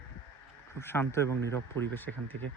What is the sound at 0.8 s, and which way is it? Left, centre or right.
Speech, centre.